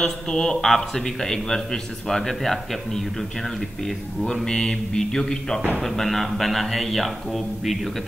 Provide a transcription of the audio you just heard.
दोस्तों, आप सभी का एक बार फिर से स्वागत है आपके अपने YouTube channel Dipesh गौर में। वीडियो किस टॉपिक पर बना है या आपको वीडियो के।